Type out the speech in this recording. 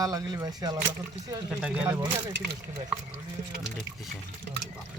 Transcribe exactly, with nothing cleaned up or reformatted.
লাগলে বেশি আলাদা করতেছি। আর এটি বেশি। দেখতেছি।